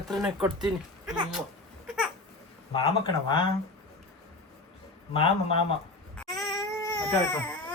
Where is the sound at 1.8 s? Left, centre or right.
Centre.